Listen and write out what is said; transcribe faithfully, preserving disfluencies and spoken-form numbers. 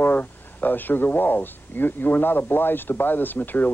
Uh, sugar walls. You, you are not obliged to buy this material.